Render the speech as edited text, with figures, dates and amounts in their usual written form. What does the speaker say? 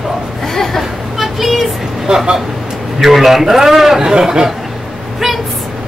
But please. Yolanda? Prince.